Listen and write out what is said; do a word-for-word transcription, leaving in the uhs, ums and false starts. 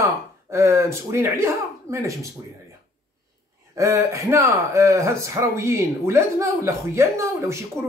آه، مسؤولين عليها؟ ماناش مسؤولين عليها. آه، إحنا آه، هاد الصحراويين ولادنا ولا خياننا ولا واش يكونوا.